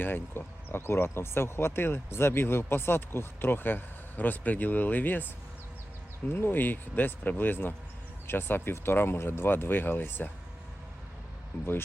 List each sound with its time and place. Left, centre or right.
0.0 s speech: left
6.3 s speech: left